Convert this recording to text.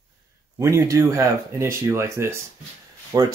When you do have an issue like this, where a